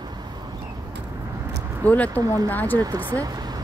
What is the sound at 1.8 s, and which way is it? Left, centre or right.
Speech, centre.